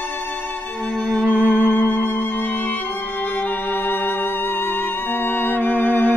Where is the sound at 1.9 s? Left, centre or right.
Left.